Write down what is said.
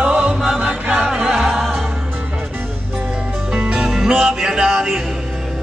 Macabra. No había nadie.